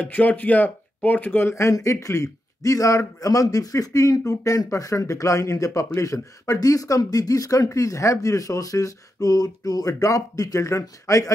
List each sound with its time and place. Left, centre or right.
0.0 s speech: left
1.5 s a man's voice: left